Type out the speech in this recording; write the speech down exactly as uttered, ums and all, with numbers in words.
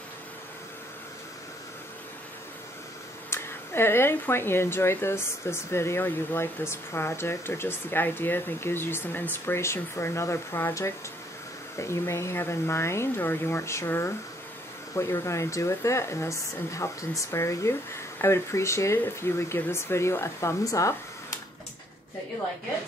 At any point you enjoyed this, this video, you liked this project, or just the idea, if it gives you some inspiration for another project that you may have in mind, or you weren't sure what you were gonna do with it, and this helped inspire you, I would appreciate it if you would give this video a thumbs up that you like it.